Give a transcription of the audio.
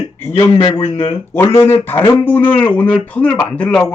인형 메고 있는, 원래는 다른 분을 오늘 편을 만들려고.